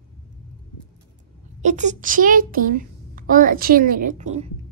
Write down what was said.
It's a cheer theme. Well, a cheerleader theme.